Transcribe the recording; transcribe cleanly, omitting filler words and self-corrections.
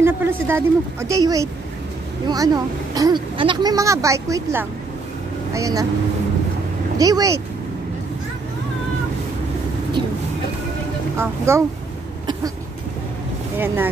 Na pala si daddy mo. Oh, Jay, wait. Yung ano. Anak, may mga bike. Wait lang. Ayun na. Jay, wait. Oh, go. Ayan na.